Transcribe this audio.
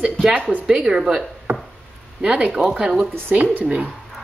Jack was bigger, but now they all kind of look the same to me.